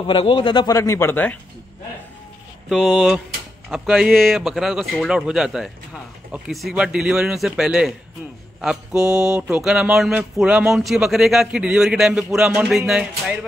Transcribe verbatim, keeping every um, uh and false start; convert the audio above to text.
फर्क वो ज़्यादा फर्क नहीं पड़ता है। तो आपका ये बकरा का सोल्ड आउट हो जाता है। हाँ। और किसी के बाद डिलीवरी होने से पहले आपको टोकन अमाउंट में पूरा अमाउंट चाहिए बकरे का कि डिलीवरी के टाइम पे पूरा अमाउंट भेजना है? साहिर।